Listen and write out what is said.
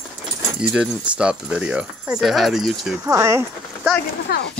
You didn't stop the video. Say hi to YouTube. Hi. Doug in the house.